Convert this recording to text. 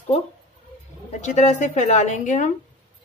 को अच्छी तरह से फैला लेंगे हम।